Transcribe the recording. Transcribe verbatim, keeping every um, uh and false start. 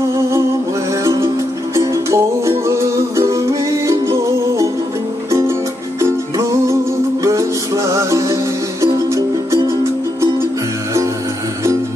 Somewhere over the rainbow, bluebirds fly.